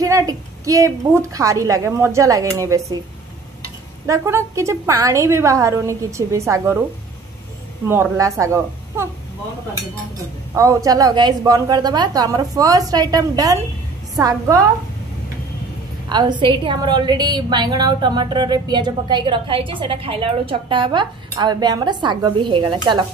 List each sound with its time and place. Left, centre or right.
0.0 s a woman's voice: centre
4.1 s a woman's voice: centre
7.9 s a woman's voice: centre
10.5 s a woman's voice: centre
16.1 s a woman's voice: centre